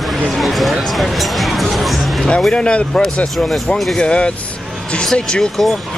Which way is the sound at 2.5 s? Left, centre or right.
Centre.